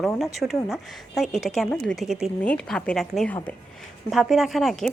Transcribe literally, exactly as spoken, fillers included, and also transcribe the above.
না ছোটও না, তাই এটাকে আমরা দুই থেকে তিন মিনিট ভাপে রাখলেই হবে। ভাপে রাখার আগে।